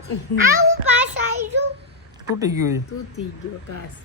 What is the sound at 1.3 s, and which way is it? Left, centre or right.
Child singing, right.